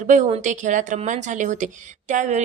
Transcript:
निर्भय होऊन ते खेळात रममाण झाले होते. त्यावेळी.